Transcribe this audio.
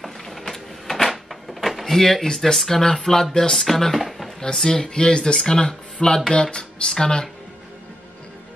Here is the scanner, flatbed scanner. You can see here is the scanner, flatbed scanner.